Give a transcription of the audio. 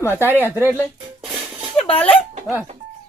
તારી હાથરે એટલે? કે બાલે. હા.